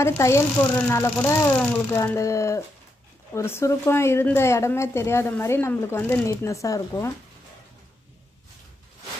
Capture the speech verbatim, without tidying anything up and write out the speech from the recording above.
மாதிரி தையல் போடுறதுனால கூட உங்களுக்கு அந்த ஒரு சுருக்கம் இருந்த இடமே தெரியாத மாதிரி நம்மளுக்கு வந்து நீட்னஸாக இருக்கும்.